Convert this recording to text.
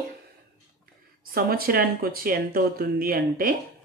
సంవత్సరానికి వచ్చి ఎంత అవుతుంది అంటే